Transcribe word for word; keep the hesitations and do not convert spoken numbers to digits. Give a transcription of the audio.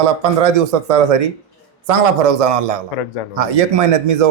मला पंधरा दिवसात सरासरी चांगला फरक जाणवायला लागला. फरक जाणवला. हा, एक महिन्यात मी जवळ.